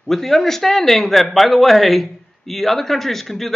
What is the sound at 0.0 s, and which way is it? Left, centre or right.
A man's voice, centre.